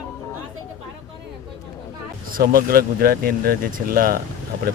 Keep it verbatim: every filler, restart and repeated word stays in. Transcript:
સમગ્ર ગુજરાતની અંદર જે છેલ્લા આપણે.